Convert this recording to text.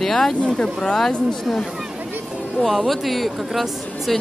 Нарядненькая, праздничная. О, а вот и как раз ценник.